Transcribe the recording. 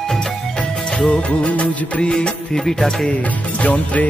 সবুজ পৃথিবীটাকে যন্ত্রে।